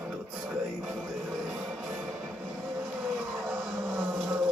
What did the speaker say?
Toți caii putere.